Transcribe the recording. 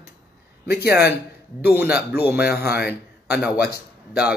Me can't do not blow my horn and I watch dog.